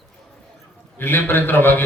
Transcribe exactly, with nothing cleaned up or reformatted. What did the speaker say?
ಇಲ್ಲಿ ಪರ್ಯಂತರವಾಗಿ.